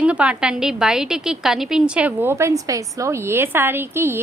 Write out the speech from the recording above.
Part అండి. బయటికి కనిపించే ఓపెన్ స్పేస్లో ఏ శారీకి.